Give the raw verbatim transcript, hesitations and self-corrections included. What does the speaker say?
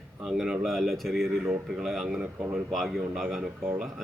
അങ്ങനെയുള്ള അല്ല ചെറിയ ചെറിയ ലോട്ടറികൾ, അങ്ങനെയൊക്കെ ഉള്ളൊരു ഭാഗ്യം ഉണ്ടാകാനൊക്കെ ഉള്ള.